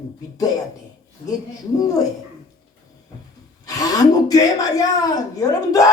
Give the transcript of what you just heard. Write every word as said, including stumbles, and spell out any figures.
믿어야 돼. 그게 중요해. 한국 교회 말이야, 여러분들.